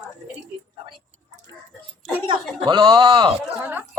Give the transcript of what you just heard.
বলো।